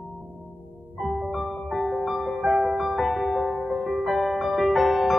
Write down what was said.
(no speech)